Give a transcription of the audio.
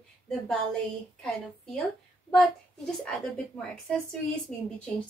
The ballet kind of feel, but you just add a bit more accessories, maybe change